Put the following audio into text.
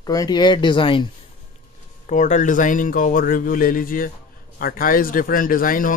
28 design, total designing का over review ले लीजिए। 28 डिफरेंट डिज़ाइन होंगे।